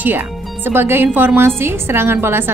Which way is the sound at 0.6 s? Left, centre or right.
Right.